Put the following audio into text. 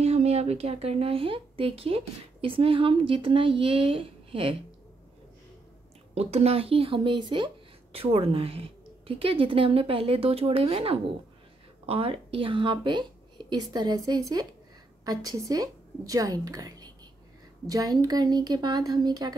हमें अभी क्या करना है, देखिए इसमें हम जितना ये है उतना ही हमें इसे छोड़ना है, ठीक है। जितने हमने पहले दो छोड़े हुए हैं ना वो, और यहाँ पे इस तरह से इसे अच्छे से जॉइंट कर लेंगे। जॉइंट करने के बाद हमें क्या